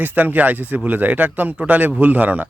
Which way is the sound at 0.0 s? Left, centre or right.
Right.